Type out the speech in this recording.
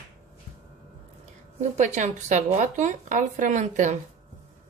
După ce am pus aluatul, îl frământăm.